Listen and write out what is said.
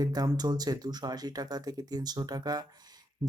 দাম চলছে 280 টাকা থেকে 300 টাকা।